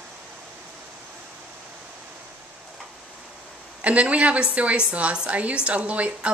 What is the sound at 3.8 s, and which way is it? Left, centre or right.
A woman's voice, right.